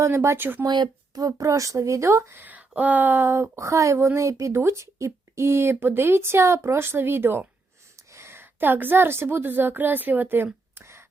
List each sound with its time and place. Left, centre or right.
0.0 s speech: right
0.6 s speech: right
1.4 s speech: right
2.4 s a woman's voice: right